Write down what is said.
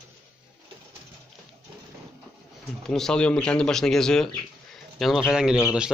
Bunu salıyorum, bu kendi başına geziyor. Yanıma falan geliyor arkadaşlar.